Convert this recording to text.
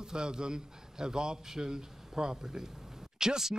Both of them have optioned property. Just